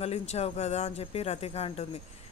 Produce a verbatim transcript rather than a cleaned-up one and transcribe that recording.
దొంగలించావు కదా అని చెప్పి రతిక అంటుంది.